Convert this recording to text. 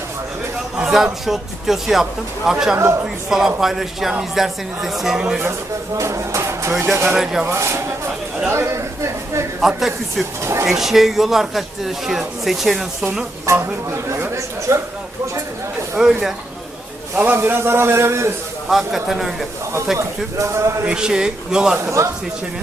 Güzel bir short videosu yaptım. Akşam 9 gibi falan paylaşacağım. İzlerseniz de sevinirim. Köyde Karaca var. Ataküsüp eşeği yol arkadaşı seçenin sonu ahırdır diyor. Öyle. Tamam, biraz ara verebiliriz. Hakikaten öyle. Atakütüp eşeği yol arkadaşı seçenin.